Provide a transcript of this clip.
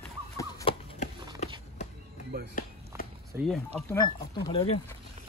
बस सही है। अब तुम खड़े हो गए।